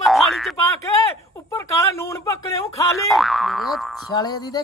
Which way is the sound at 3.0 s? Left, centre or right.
Centre.